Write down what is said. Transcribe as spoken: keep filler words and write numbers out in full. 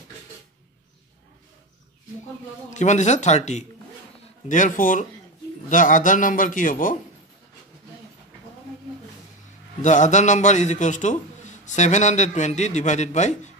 কিমান দিছে thirty therefore the other number কি হ'ব the other number is equals to seven hundred twenty divided by.